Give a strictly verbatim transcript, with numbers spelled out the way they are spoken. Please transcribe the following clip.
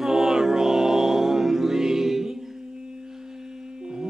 For only.